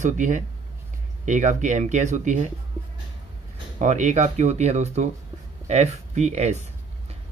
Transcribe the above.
होती है, एक आपकी MKS होती है और एक आपकी होती है दोस्तों FPS।